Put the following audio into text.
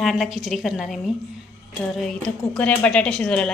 लहानला खिचडी करणार आहे मी. तर इथं कुकर आहे, बटाटे शिजवलेला.